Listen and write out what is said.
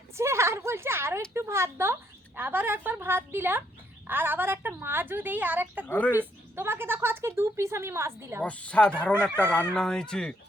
আর বলছে আরো একটু ভাত দাও, আবার একবার ভাত দিলাম, আর আবার একটা মাছও দেই, আর একটা দু পিস তোমাকে দেখো আজকে দু পিস আমি মাছ দিলাম। অসাধারণ একটা রান্না হয়েছে।